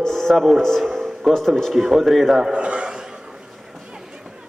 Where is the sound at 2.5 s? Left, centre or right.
Right.